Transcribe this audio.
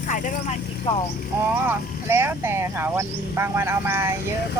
ขายได้ประมาณกี่กล่อง อ๋อ แล้วแต่ค่ะวันบางวันเอามาเยอะก็